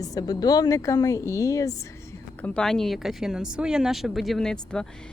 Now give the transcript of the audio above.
З забудовниками і з компанією, яка фінансує наше будівництво.